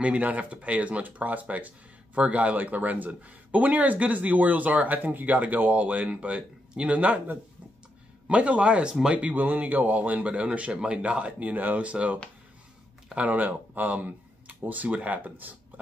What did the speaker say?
Maybe not have to pay as much prospects for a guy like Lorenzen. But when you're as good as the Orioles are, I think you got to go all in. But, you know, not Mike Elias might be willing to go all in, but ownership might not, you know. So, I don't know. We'll see what happens.